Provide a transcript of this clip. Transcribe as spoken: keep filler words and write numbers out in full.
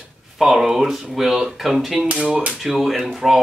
follows will continue to enthrall.